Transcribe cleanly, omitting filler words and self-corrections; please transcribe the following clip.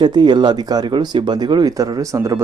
ಎಲ್ಲ ಅಧಿಕಾರಿಗಳು, ಸಿಬ್ಬಂದಿಗಳು ಇತರರು ಸಂದರ್ಭ.